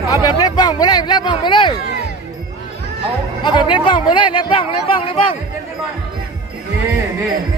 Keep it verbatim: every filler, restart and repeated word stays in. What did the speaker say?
เอาแบบเล็บบ้างไปเลยเล็บบ้างไปเลย เอาแบบเล็บบ้างไปเลยเล็บบ้างเล็บบ้างเล็บบ้าง นี่นี่